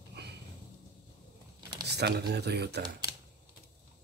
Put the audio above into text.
Standarnya Toyota.